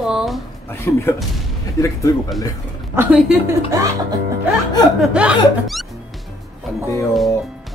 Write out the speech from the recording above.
아니면 이렇게 들고 갈래요? 안 돼요.